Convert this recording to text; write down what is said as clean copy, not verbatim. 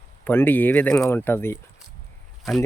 పండు ఏ విధంగా ఉంటుంది.